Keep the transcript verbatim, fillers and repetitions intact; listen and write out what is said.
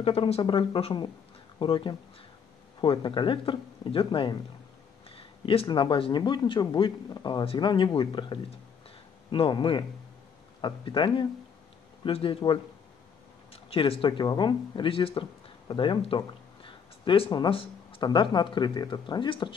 Который мы собрали в прошлом уроке, входит на коллектор, идет на эмиттер. Если на базе не будет ничего, будет, сигнал не будет проходить. Но мы от питания плюс девять вольт через сто килоом резистор подаем ток. Соответственно, у нас стандартно открытый этот транзистор.